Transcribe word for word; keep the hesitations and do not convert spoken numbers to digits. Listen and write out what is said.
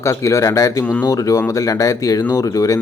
Kilo രണ്ടായിരത്തി മുന്നൂറ് രൂപ മുതൽ രണ്ടായിരത്തി എഴുന്നൂറ് രൂപ വരെ.